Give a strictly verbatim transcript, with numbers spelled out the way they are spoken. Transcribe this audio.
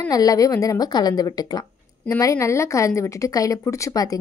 நல்லாவே வந்து நம்ம கலந்து விட்டுக்கலாம். இந்த மாதிரி நல்லா கலந்து விட்டுட்டு கையில் பிடிச்சி பார்த்தீங்க.